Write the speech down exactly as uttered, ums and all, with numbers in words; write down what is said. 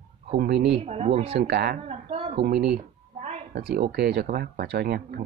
Khung mini vuông xương cá, khung mini rất gì ok cho các bác và cho anh em.